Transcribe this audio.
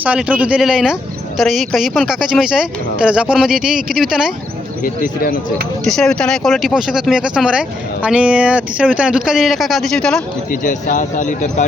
6 litre दूध दिलेलं आहे ना. तर ही काही पण काकाची म्हैस आहे. तर जाफरमध्ये येते. किती वितान आहे? हे तिसऱ्यानंच आहे. तिसऱ्या वितान आहे. क्वालिटी पाहू शकता तुम्ही, एकच नंबर आहे. आणि तिसऱ्या वितान दूध काय दिलेलं आहे काका आधीच्या विताला? तिचे 6-6 लिटर.